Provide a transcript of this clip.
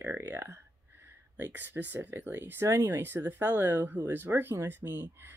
area, like specifically. So anyway, so the fellow who was working with me